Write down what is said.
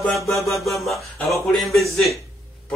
Abakulembeze.